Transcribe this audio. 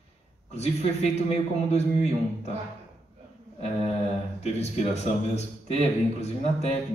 Inclusive foi feito meio como 2001, tá? Teve inspiração mesmo? Teve, inclusive na técnica.